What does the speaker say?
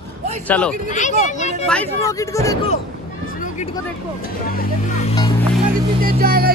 चलो। भाई इस रॉकेट को देखो, इस रॉकेट को देखो, देखना कितनी तेज जाएगा।